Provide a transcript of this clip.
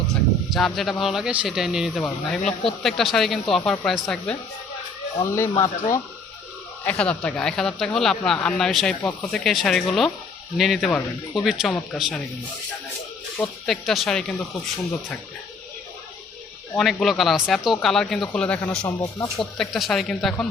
থাকবে। যার যেটা ভালো লাগে সেটাই নিয়ে নিতে পারবেন। আর এগুলো প্রত্যেকটা শাড়ি কিন্তু অফার প্রাইস থাকবে অনলি মাত্র 1000 টাকা। 1000 টাকা হলে আপনার আন্নাবি শাড়ির পক্ষ থেকে এই শাড়িগুলো নিয়ে নিতে পারবেন। খুবই চমৎকার শাড়িগুলো, প্রত্যেকটা শাড়ি কিন্তু খুব সুন্দর থাকবে। অনেকগুলো কালার আছে, এত কালার কিন্তু খুলে দেখানো সম্ভব না। প্রত্যেকটা শাড়ি কিন্তু এখন।